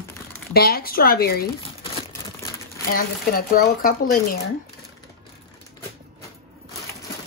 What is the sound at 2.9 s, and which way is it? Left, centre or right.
Speech, left.